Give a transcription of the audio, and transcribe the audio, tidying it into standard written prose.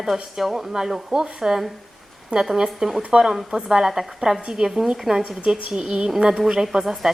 Radością maluchów. Natomiast tym utworom pozwala tak prawdziwie wniknąć w dzieci i na dłużej pozostać.